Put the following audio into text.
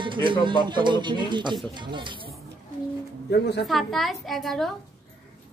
Date of বার্থটা বলো তুমি। আচ্ছা আচ্ছা। 27/11।